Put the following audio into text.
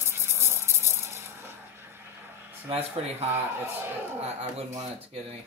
So that's pretty hot. I wouldn't want it to get any